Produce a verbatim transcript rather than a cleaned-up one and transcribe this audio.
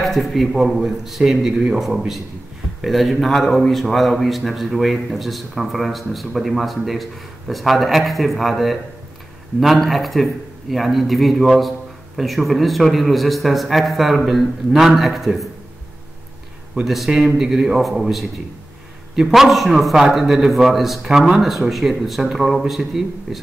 Active people with same degree of obesity. فإذا جبنا هذا obese وهذا obese، نفس ال weight، نفس ال circumference، نفس ال body mass index، بس هذا active، هذا non active يعني individuals، فنشوف ال insulin resistance أكثر بال non active with the same degree of obesity. Deposition of fat in the liver is common, associated with central obesity.